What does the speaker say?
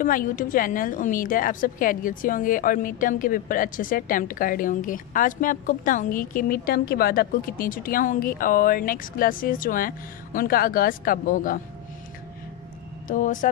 To my YouTube channel. उम्मीद है आप सब खैरियत से होंगे और मिड टर्म के पेपर अच्छे से अटैम्प्ट कर रहे होंगे। आज मैं आपको बताऊंगी कि मिड टर्म के बाद आपको कितनी छुट्टियां होंगी और नेक्स्ट क्लासेस जो हैं उनका आगाज़ कब होगा। तो सब।